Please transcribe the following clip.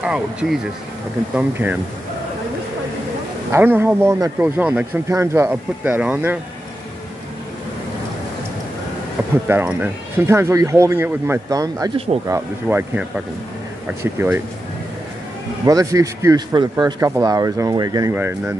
Oh, Jesus. Fucking Thumbcam. I don't know how long that goes on. Like, sometimes I'll put that on there. I'll put that on there. Sometimes I'll be holding it with my thumb. I just woke up. This is why I can't fucking articulate. Well, that's the excuse for the first couple hours I'm awake anyway, and then